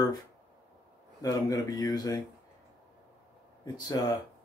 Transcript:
That I'm going to be using. It's